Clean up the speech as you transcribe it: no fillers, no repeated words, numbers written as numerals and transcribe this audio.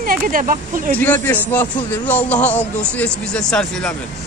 Nə qədər bax pul ödəyirsiniz? Günə 5 manat pul verir, Allaha and olsun, heç bizə sərf eləmir.